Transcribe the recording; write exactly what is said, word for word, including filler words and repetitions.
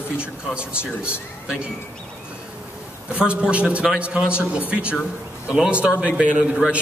Featured concert series. Thank you. The first portion of tonight's concert will feature the Lone Star Big Band under the direction